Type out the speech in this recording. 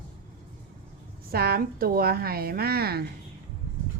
สามตัวให้มา